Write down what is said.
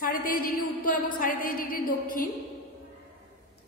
23.5 degree উত্তর এবং 23.5 degree দক্ষিণ।